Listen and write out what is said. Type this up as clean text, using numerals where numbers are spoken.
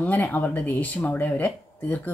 അങ്ങനെ അവരുടെ ദേഷ്യം അവിടെ അവരെ തീർക്കുക.